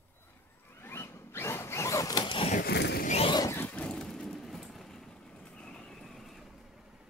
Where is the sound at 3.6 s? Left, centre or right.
Left.